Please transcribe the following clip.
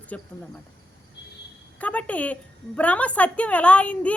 చెప్తుందన్నమాట. కాబట్టి భ్రమ సత్యం ఎలా అయింది?